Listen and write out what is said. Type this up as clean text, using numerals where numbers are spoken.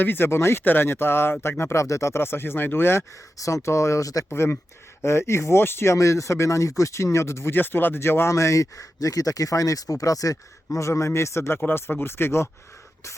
Lewice, bo na ich terenie tak naprawdę ta trasa się znajduje. Są to, że tak powiem, ich włości, a my sobie na nich gościnnie od 20 lat działamy i dzięki takiej fajnej współpracy możemy miejsce dla kolarstwa górskiego.